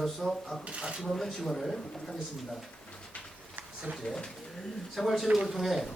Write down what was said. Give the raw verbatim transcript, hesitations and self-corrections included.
아낌없는 지원을 하겠습니다. 셋째, 생활체육을 통해.